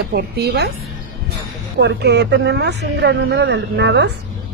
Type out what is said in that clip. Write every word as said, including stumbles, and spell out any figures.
Deportivas, porque tenemos un gran número de alumnados.